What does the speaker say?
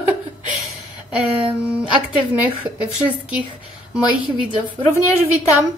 Aktywnych wszystkich moich widzów również witam.